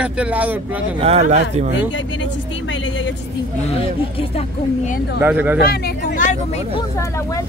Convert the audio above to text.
Este lado el plátano. Ah, lástima. Y hoy viene Chistín y le dio yo Chistín. ¿Y qué estás comiendo? Gracias, gracias. Panes con algo, me puso a la vuelta.